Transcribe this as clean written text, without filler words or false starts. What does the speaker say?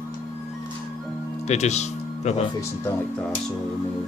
They just rubber. Facing down like that, so they move.